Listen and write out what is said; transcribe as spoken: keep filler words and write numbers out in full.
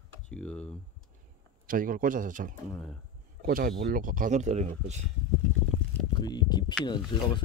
지금. 자, 이걸 꽂아서 자, 네. 꽂아 물로 간으로 때리는 거지. 그 이 깊이는 제가 봤을.